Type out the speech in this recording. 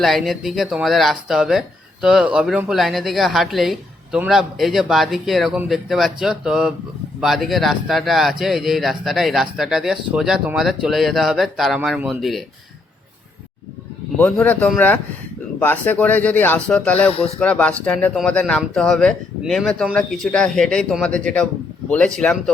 লাইনের দিকে তোমাদের আসতে হবে। তো অবিরামপুর লাইনের দিকে হাঁটলেই তোমরা এই যে বাঁদিকে এরকম দেখতে পাচ্ছ, তো বাঁদিকে রাস্তাটা আছে, এই যে এই রাস্তাটা দিয়ে সোজা তোমাদের চলে যেতে হবে তারামার মন্দিরে। বন্ধুরা, তোমরা বাসে করে যদি আসো তাহলে গুসকরা বাস স্ট্যান্ডে তোমাদের নামতে হবে। নেমে তোমরা কিছুটা হেঁটেই তোমাদের যেটা বলেছিলাম, তো।